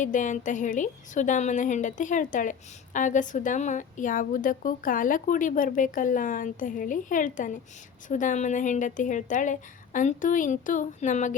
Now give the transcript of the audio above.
ಇದೆ ಅಂತ ಹೇಳಿ ಸುಧಾಮನ ಹೆಂಡತಿ ಹೇಳ್ತಾಳೆ. ಆಗ ಸುಧಾಮ ಯಾವುದಕ್ಕೂ ಕಾಲ ಕೂಡಿ ಬರಬೇಕಲ್ಲ ಅಂತ ಹೇಳಿ ಹೇಳ್ತಾನೆ. ಸುಧಾಮನ ಹೆಂಡತಿ ಹೇಳ್ತಾಳೆ, ಅಂತೂ ಇಂತೂ ನಮಗೆ.